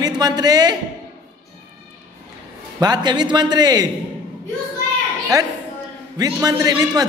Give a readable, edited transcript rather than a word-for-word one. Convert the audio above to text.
वित्त मंत्री, भारत के वित्त मंत्री, वित्त मंत्री, वित्त।